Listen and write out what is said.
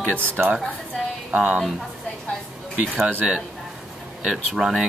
Gets stuck because it's running.